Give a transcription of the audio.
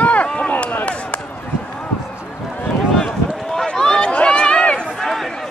Come on, lads.